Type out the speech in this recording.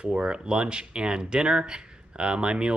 For lunch and dinner. My meal